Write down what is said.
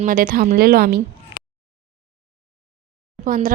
मध्ये थांबलेलो आम्ही. 15.